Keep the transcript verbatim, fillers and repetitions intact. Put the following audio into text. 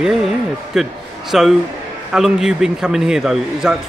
Yeah, yeah, good. So, how long have you been coming here though? Is that